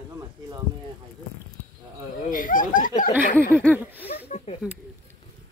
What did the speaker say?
Nó mà khi lo mẹ hay chứ.